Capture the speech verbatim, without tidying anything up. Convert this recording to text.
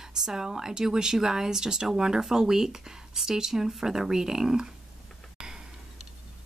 So I do wish you guys just a wonderful week. Stay tuned for the reading.